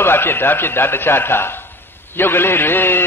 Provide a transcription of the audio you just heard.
ဘဖြစ်တာဖြစ်တာတခြားထား ရုပ်ကလေးတွေ။